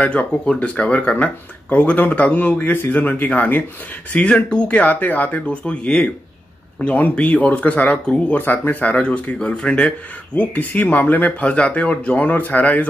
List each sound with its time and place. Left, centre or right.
0.0 s speech: centre
4.1 s speech: centre
5.5 s speech: centre
8.4 s speech: left
8.9 s speech: left